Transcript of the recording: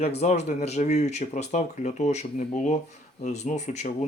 Як завжди, нержавіючі проставки для того, щоб не було зносу чавуну.